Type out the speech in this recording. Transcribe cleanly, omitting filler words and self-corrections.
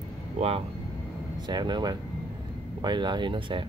Wow, sạc nữa các bạn. Quay lại thì nó sạc.